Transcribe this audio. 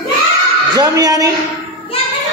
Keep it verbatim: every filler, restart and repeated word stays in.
जम यानी।